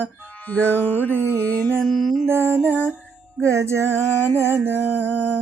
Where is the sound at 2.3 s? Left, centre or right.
Right.